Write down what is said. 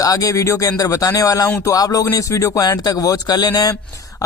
आगे वीडियो के अंदर बताने वाला हूं, तो आप लोगों ने इस वीडियो को एंड तक वॉच कर लेना है।